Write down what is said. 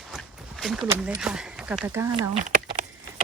เป็นกลุ่มเลยค่ะกับตะกร้าเรา